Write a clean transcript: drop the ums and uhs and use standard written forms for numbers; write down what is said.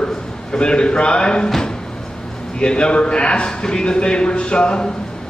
Committed a crime. He had never asked to be the favored son.